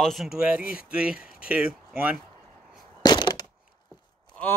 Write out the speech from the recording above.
Ready? 3, 2, 1.